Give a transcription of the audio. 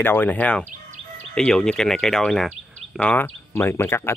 Đôi này thấy không? Ví dụ như cây này cây đôi nè, nó mình cắt ở.